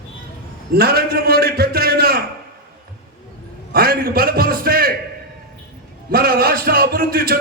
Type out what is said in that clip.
నరేంద్ర మోడీ పెద్ద ఆయనకు బలపరిస్తే మన రాష్ట్ర అభివృద్ధి.